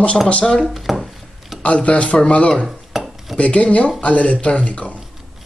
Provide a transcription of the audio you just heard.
Vamos a pasar al transformador pequeño, al electrónico.